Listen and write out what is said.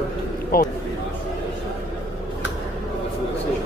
Oh.